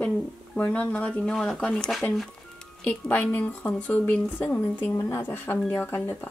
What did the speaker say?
เป็นเวอร์นอนแล้วก็จิโน่แล้วก็นี่ก็เป็น อีกใบหนึ่งของซูบิน ซึ่งจริงๆมันน่าจะคำเดียวกันหรือเปล่า